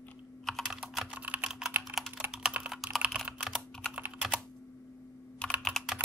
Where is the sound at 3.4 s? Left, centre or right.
Centre.